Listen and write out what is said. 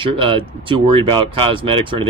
too worried about cosmetics or anything.